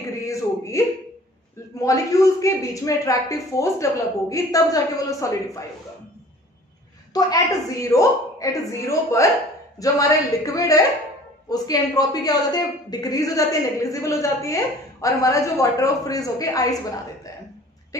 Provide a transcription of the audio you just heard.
Decrease होगी, molecules के बीच में attractive force develop होगी, तब जाके वो सॉलिडिफाई होगा। तो एट जीरो पर जो हमारे लिक्विड है उसकी एंट्रोपी क्या हो जाती है, डिक्रीज हो जाती है, नेग्लिजिबल हो जाती है, और हमारा जो वाटर फ्रीज होके आइस बना देता है। ठीक।